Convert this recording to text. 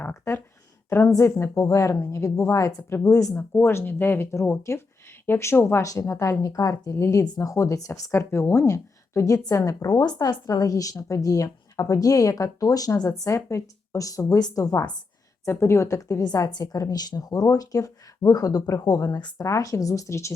Характер. Транзитне повернення відбувається приблизно кожні 9 років. Якщо у вашій натальній карті Ліліт знаходиться в Скорпіоні, тоді це не просто астрологічна подія, а подія, яка точно зацепить особисто вас. Це період активізації кармічних уроків, виходу прихованих страхів, зустрічі.